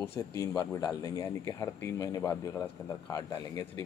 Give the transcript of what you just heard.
2 से 3 बार भी डाल देंगे, यानी कि हर 3 महीने बाद भी अगर इसके अंदर खाद डालेंगे, सिर्फ।